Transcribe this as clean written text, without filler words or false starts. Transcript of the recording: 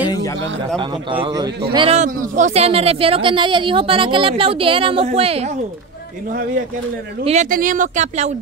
Ya lo anotamos con todo. Pero, o sea, me refiero que nadie dijo para que le aplaudiéramos, pues. Y no sabía que era el Y le teníamos que aplaudir.